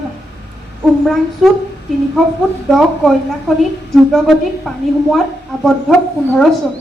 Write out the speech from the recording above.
উমৰাংচুত 300 foot দ কয়লা খনিত দ্ৰুতগতিত পানী সোমোৱাত আবদ্ধ 15 শ্ৰমিক।